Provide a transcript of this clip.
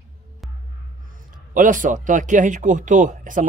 Olha só, então aqui a gente cortou essa